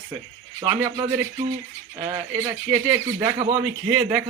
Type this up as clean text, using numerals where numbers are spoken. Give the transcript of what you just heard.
তো আমি আপনাদের একটু এটা কেটে একটু দেখাবো, আমি খেয়ে দেখা।